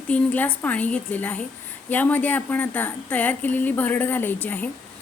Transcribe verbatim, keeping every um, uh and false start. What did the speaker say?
तीन ग्लास पाणी घेतलेलं आहे. यामध्ये आपण आता तयार केलेली भरड घालायची आहे.